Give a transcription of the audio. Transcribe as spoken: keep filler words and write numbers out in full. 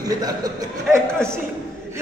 E così.